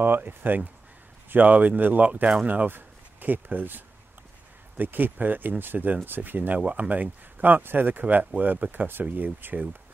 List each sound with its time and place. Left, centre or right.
0.0 s speech: right
6.6 s speech: right